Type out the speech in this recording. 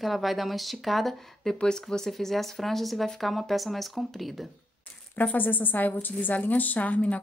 Ela vai dar uma esticada depois que você fizer as franjas e vai ficar uma peça mais comprida. Pra fazer essa saia, eu vou utilizar a linha Charme na